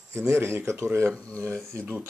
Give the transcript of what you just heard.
Энергии, которые идут.